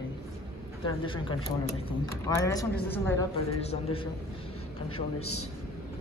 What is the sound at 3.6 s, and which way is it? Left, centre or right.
Speech, centre.